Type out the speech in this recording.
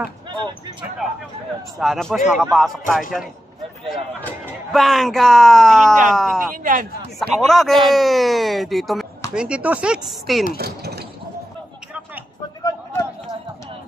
Sana boss, makapasok tayo dyan. Bangga! Titingin yan, titingin yan. Sakuragi! Dito 22-16.